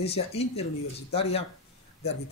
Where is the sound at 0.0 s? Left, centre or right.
Centre.